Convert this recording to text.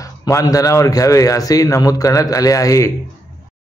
मानधनावर घ्यावे, असेही नमूद करण्यात आले आहे.